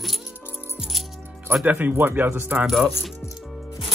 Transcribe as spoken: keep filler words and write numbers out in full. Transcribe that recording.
I definitely won't be able to stand up.